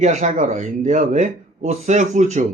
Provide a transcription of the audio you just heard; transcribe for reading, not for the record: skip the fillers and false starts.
জিজ্ঞাসা করো, হিন্দি হবে উসে পুছো।